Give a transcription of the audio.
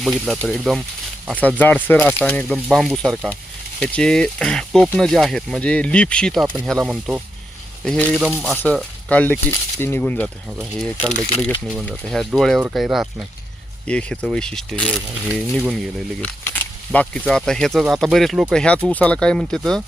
बघितला तर एकदम असा जाडसर असा आणि एकदम बांबूसारखा. ह्याचे टोपणं जे आहेत, म्हणजे लीप शीत आपण ह्याला म्हणतो, तर हे एकदम असं काढलं की ते निघून जातं. हो का, हे काढलं की लगेच निघून जातं. ह्या डोळ्यावर काही राहत नाही. एक ह्याचं वैशिष्ट्य हे हे निघून गेलं लगेच. बाकीचं आता ह्याचं, आता बरेच लोक ह्याच ऊसाला काय म्हणते तर.